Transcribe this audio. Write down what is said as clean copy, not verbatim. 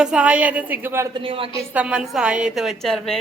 సాయి అయితే సిగ్గుపడుతుంది, మాకు ఇస్తామని సాయి అయితే వచ్చారు.